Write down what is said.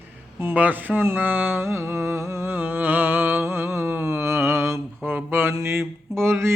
বাসনা ভবানী বলি।